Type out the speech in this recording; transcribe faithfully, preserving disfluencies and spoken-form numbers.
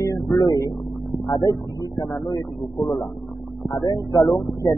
Filɛ ye, a bɛ jigin ka na n'o ye dugukolo la, a bɛ nkalon kɛ.